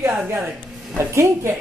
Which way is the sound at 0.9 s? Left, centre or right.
Right.